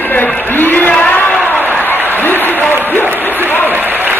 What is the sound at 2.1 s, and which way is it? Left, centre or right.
Applause, left.